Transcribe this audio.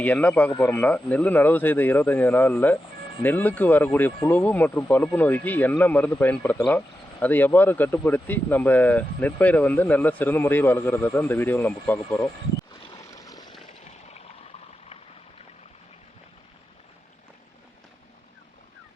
என்ன பார்க்க போகிறோம்னா, நெல் நடவு செய்த 25 நாளில் நெல்லுக்கு வரக்கூடிய புழுவு மற்றும் பழுப்பு நோய்க்கு என்ன மருந்து பயன்படுத்தலாம், அதை எவ்வாறு கட்டுப்படுத்தி நம்ம நெற்பயிரை வந்து நல்ல சிறந்த முறையில் வளர்க்குறத தான் இந்த வீடியோவில் நம்ம பார்க்க போகிறோம்.